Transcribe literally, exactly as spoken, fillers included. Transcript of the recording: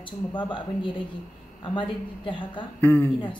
Cimma, babu abin da ya rage, amma duk da haka ina.